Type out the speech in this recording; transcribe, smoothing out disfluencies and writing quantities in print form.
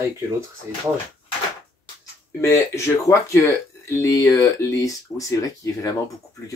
Que l'autre, c'est étrange. Mais je crois que les. Oui, c'est vrai qu'il est vraiment beaucoup plus grand.